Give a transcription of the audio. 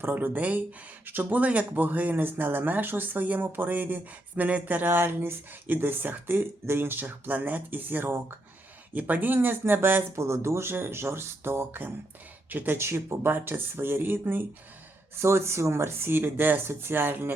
Про людей, що були як боги, не знали меж у своєму пориві змінити реальність і досягти до інших планет і зірок. І падіння з небес було дуже жорстоким. Читачі побачать своєрідний соціум мерсів, ідея соціальне.